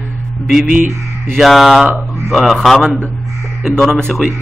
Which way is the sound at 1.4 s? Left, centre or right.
Centre.